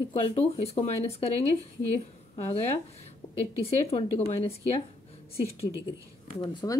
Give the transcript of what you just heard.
Equal to इसको minus करेंगे, ये आ गया 80 से 20 को माइनस किया 60 डिग्री, 1 7।